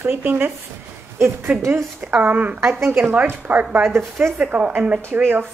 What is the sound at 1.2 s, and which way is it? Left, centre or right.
Speech, right.